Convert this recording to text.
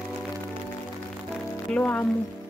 Hello عمو.